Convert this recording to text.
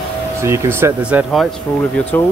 So you can set the Z heights for all of your tools.